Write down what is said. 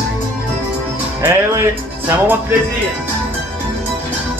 Eh oui, c'est un moment de plaisir.